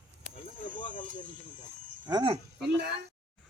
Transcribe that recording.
இல்ல.